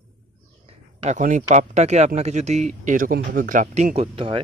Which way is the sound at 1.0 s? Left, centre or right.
Right.